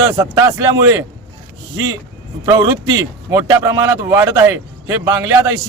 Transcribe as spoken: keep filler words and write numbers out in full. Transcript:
सत्ता असल्यामुळे ही प्रवृत्ती मोठ्या प्रमाणात वाढत आहे. हे बांगलादेशी.